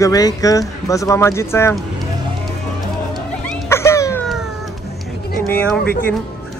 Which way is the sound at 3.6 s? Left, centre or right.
Centre.